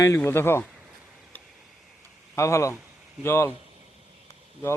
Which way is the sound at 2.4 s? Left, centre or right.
Left.